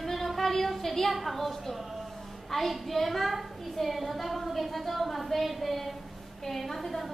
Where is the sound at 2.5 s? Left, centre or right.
Centre.